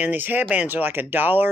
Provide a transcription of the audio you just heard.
And these headbands are like $1.